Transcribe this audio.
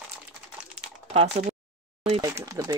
Possibly like the